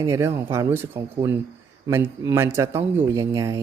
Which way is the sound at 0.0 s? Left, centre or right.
Centre.